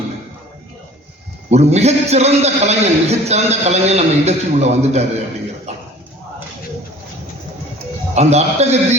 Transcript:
ஒரு மிகச்சிறந்த கலைஞன் நம்ம இண்டஸ்ட்ரி உள்ள வந்துட்டாரு அப்படிங்கிறது தான். அந்த அட்டகத்தி.